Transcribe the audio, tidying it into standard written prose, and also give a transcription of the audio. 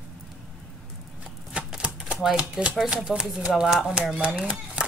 Like, this person focuses a lot on their money.